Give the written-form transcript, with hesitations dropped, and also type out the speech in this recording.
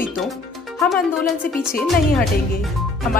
तो हम आंदोलन से पीछे नहीं हटेंगे।